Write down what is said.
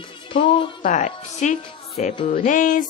4, 5, 6, 7, 8.